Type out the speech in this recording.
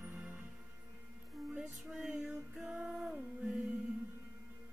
Which way you going?